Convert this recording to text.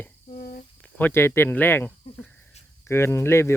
หัวใจเต้นแรงเกินเลเวล